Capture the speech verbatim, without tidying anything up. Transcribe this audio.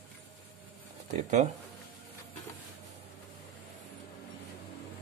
Seperti itu.